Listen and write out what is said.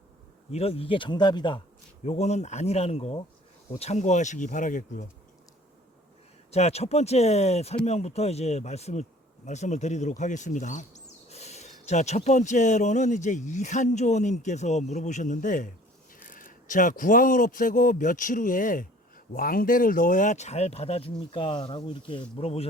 이게 정답이다, 요거는 아니라는 거 참고하시기 바라겠고요. 자, 첫 번째 설명부터 이제 말씀을 드리도록 하겠습니다. 자, 첫 번째로는 이제 이산조님께서 물어보셨는데, 자, 구황을 없애고 며칠 후에 왕대를 넣어야 잘 받아줍니까? 라고 이렇게 물어보셨.